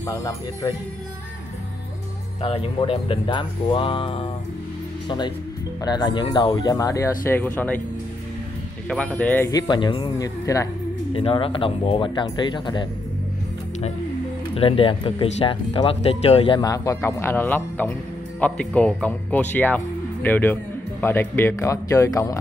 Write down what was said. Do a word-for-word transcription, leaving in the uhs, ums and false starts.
Bằng năm ích ba. Đây là những modem đình đám của Sony và đây là những đầu giải mã đê a xê của Sony. Thì các bác có thể ghép vào những như thế này thì nó rất là đồng bộ và trang trí rất là đẹp. Đấy. Lên đèn cực kỳ sang. Các bác có thể chơi giải mã qua cổng analog, cổng optical, cổng coaxial đều được. Và đặc biệt các bác chơi cổng.